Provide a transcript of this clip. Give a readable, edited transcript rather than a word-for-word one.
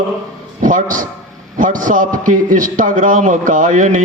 WhatsApp की Instagram काय.